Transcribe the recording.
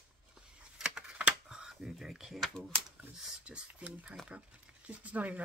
Oh, be very careful because it's just thin paper. Just, it's not even.